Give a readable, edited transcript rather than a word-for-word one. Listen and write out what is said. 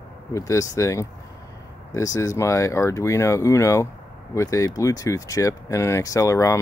With this thing. This is my Arduino Uno with a Bluetooth chip and an accelerometer.